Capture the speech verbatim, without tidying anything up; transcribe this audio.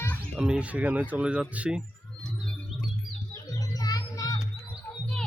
আমি সেখানে চলে যাচ্ছি।